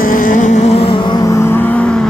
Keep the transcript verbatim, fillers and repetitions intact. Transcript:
(no speech)